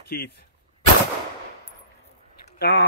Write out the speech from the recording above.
Keith.